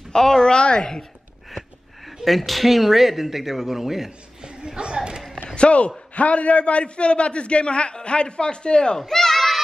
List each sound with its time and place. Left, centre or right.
0.1 s a woman's voice: centre
0.5 s a man's voice: left
2.0 s a man's voice: centre
4.4 s a sound: right
5.5 s a man's voice: left
9.0 s a sound: centre